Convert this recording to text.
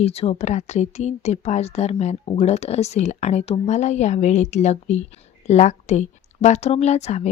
झोप रात्री 3 ते 5 दरम्यान उघडत असेल आणि तुम्हाला या वेळेत लघवी लागते, बाथरूमला जावे.